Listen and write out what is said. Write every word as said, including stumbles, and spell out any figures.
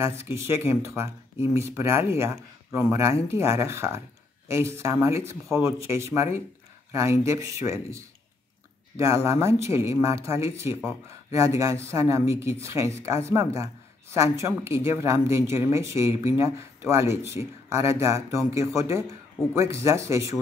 რაც კი შეგემთხვა, იმის ბრალია, რომ რაინდი არა ხარ. ეს წამალიც მხოლოდ ჭეშმარიტ რაინდებს შველის. და ლამანჩელი მართალიც იყო, რადგან სანამ იგი ცხენს კაზმავდა, სანჩომ კიდევ რამდენჯერმე შეირბინა ტუალეტში, არადა დონ კიხოტე უკვე გზას ეშურებოდა.